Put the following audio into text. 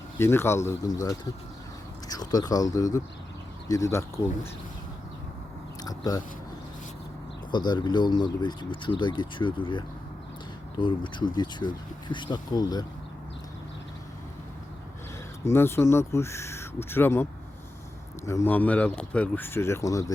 Yeni kaldırdım zaten. Buçukta kaldırdım. 7 dakika olmuş. Hatta o kadar bile olmadı, belki buçuğu da geçiyordur ya. Doğru, buçuğu geçiyordur. 2-3 dakika oldu ya. Bundan sonra kuş uçuramam. Yani Muammer abi kupaya kuş uçuracak, ona.